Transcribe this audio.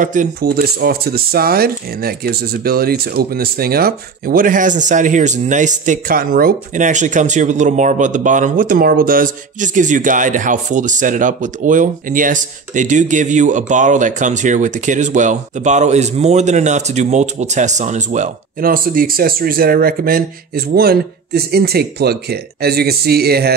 Pull this off to the side, and that gives us ability to open this thing up. And what it has inside of here is a nice thick cotton rope. It actually comes here with a little marble at the bottom. What the marble does, it just gives you a guide to how full to set it up with oil. And yes, they do give you a bottle that comes here with the kit as well. The bottle is more than enough to do multiple tests on as well. And also the accessories that I recommend is one, this intake plug kit. As you can see, it has